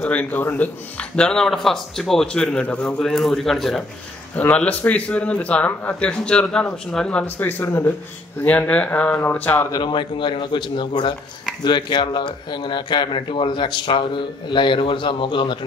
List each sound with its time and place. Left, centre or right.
0.0 s a man's voice: left
3.0 s a man's voice: centre
4.4 s a man's voice: centre
7.6 s speech: left
8.5 s a man's voice: centre
9.8 s speech: left